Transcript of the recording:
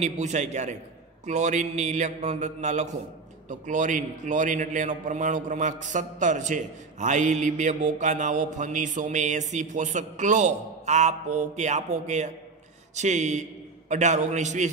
પૂછાય ક્યારેક, ક્લોરીનની ઇલેક્ટ્રોન રચના લખો તો ક્લોરીન એટલે એનો પરમાણુ ક્રમાંક 17 છે. હાઈ લીબે બોકા નાવો ફની સોમે એસી ફોસ ક્લો આપો કે છે 18, 19, 20.